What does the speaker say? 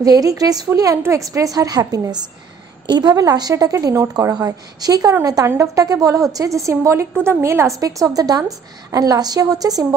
Very gracefully and to express her happiness. এইভাবে লাস্যাটাকে denote করা হয়। সেই কারণে তাণ্ডবটাকে বলা হচ্ছে যে symbolic to the male aspects of the dance and Lasya হচ্ছে।